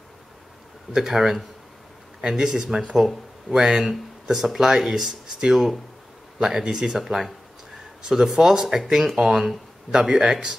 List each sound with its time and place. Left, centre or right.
0.9 s speech: centre
3.5 s speech: centre
7.0 s speech: centre